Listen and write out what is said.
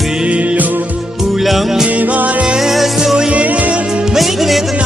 လိုပူလောင်နေပါတယ်ဆိုရင်မိန်းကလေး။